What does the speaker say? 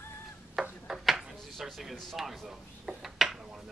When does he start singing his songs, though? That's what I wanna know.